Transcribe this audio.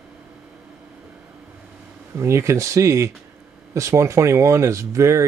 I mean, you can see this 121 is very,